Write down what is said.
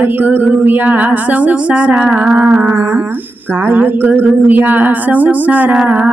करू या संसारा, काय करू या संसारा.